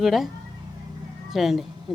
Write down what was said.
కూడా చూడండి.